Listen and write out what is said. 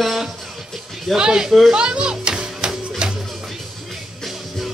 Il n'y a pas le feu.